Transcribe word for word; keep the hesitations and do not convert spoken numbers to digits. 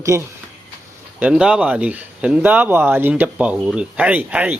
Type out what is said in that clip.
എന്താ വാല്, എന്താ വാലിന്റെ പൗറ്. High high.